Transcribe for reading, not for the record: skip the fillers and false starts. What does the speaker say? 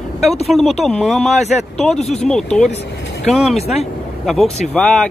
Eu tô falando do motor MAN, mas é todos os motores Cummins, né? Da Volkswagen.